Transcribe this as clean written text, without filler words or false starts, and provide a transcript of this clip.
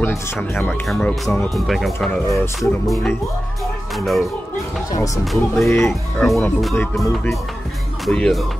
Really just trying to have my camera up so I don't want them to think I'm trying to steal the movie, you know, on some bootleg. I don't want to bootleg the movie, but yeah.